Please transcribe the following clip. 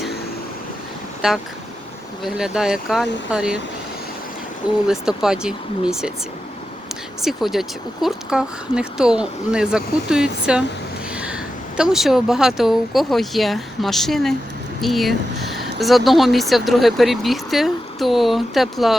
Так виглядає Калгарі у листопаді місяці. Всі ходять у куртках, ніхто не закутується, тому що багато у кого є машини, і з одного місця в друге перебігти, то тепла.